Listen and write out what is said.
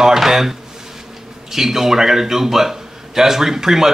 Locked in. Keep doing what I gotta do, but that's really pretty much.